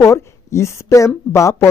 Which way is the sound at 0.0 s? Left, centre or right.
Left.